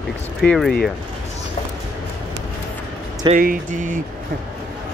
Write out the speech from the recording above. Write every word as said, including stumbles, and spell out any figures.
Experience. T D.